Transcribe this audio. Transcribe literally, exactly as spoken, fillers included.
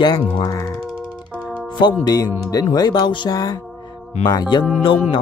Chan hòa. Phong Điền đến Huế bao xa mà dân nôn nóng.